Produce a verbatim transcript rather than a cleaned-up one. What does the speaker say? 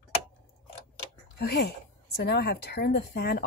Okay, so now I have turned the fan